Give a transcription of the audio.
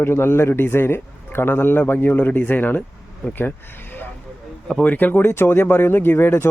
ഒരു നല്ലൊരു ഡിസൈന്, കാണാൻ നല്ല ഭംഗിയുള്ളൊരു ഡിസൈനാണ്. ഓക്കെ, അപ്പോൾ ഒരിക്കൽ കൂടി ചോദ്യം പറയുന്നു, ഗിവേയുടെ.